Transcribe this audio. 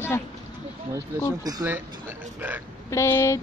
Moș Crăciun cu pled.